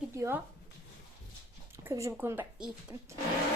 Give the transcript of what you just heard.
Gidiyor. Köpüşü bu konuda iyi.